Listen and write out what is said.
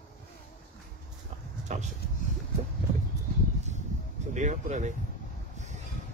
Ja, kanske. Jag vet inte. Fundera på det ni.